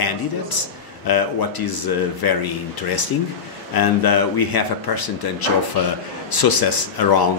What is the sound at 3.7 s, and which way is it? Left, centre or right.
A man's voice, left.